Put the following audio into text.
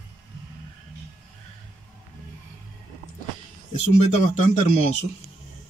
Es un beta bastante hermoso.